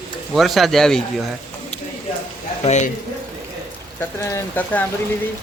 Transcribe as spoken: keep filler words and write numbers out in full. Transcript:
વરસાદ આવી ગયો હે ભાઈ. સત્યનારાયણ કથા સાંભળી લીધી.